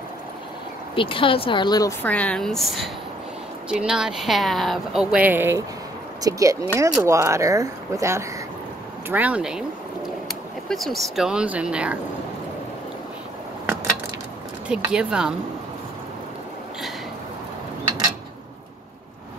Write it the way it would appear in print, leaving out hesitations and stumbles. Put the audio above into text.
Because our little friends do not have a way to get near the water without drowning, I put some stones in there to give them.